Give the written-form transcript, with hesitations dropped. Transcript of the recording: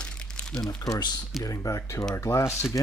Then of course, getting back to our glass again.